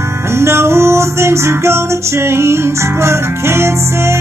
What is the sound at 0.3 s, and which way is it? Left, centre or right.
Music, right.